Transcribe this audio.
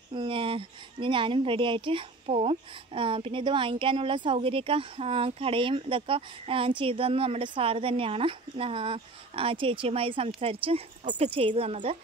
ഇനി ഞാനും റെഡിയായിട്ട് പോവും. പിന്നെ ഇത് വാങ്ങിക്കാനുള്ള സൗകര്യമൊക്കെ കടയും ഇതൊക്കെ ചെയ്തു തന്നത് നമ്മുടെ സാറ് തന്നെയാണ്. ചേച്ചിയുമായി സംസാരിച്ച് ഒക്കെ ചെയ്തു തന്നത്.